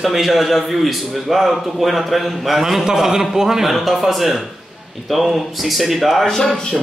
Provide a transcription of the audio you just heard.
Também já viu isso. Ah, eu tô correndo atrás, mas não tá fazendo porra nenhuma. Mas não tá fazendo. Então, sinceridade. Sabe o que